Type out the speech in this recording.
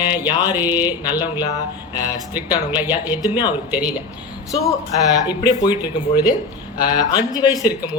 யார் நல்லவங்களா ஸ்ட்ரிக்டானவங்களா எதுவுமே அவருக்கு தெரியல. ஸோ இப்படியே போயிட்டு இருக்கும் பொழுது 5 வயசு இருக்கும்.